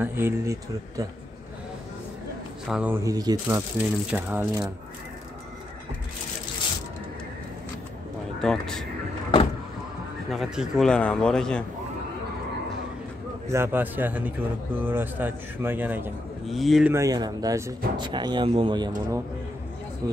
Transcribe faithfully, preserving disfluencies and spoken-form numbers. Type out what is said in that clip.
Ellik turibdi. Salon hidi ketmabdi menimcha hali ham. Voy dod. Shunaqa tikolar ham bor ekan. Zapaskasini ko'rib rostdan tushmagan ekan. Yeyilmagan ham, даже chang ham bo'lmagan buni.